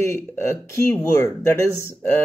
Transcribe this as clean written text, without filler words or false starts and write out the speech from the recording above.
Key word, that is